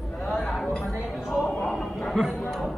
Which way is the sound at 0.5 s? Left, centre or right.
Centre.